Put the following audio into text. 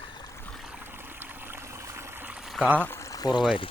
കാ കുറവായിരിക്കും.